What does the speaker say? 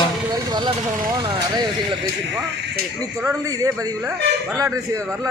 இது வரைக்கும் வரலாற்று சம்பந்தமாக நான் நிறைய விஷயங்களை பேசியிருக்கோம். இனி தொடர்ந்து இதே பதிவில் வரலாற்று.